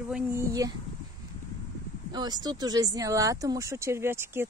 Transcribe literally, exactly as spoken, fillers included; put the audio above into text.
Червоніє. Ось тут уже зняла, тому що черв'ячки.